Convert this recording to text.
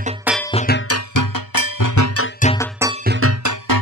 (no speech)